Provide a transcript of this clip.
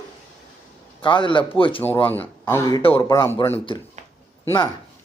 காதில் பூ வச்சுன்னு வருவாங்க, அவங்கக்கிட்ட ஒரு பழம் 50 ரூபான்னு விற்றுரு. என்ன?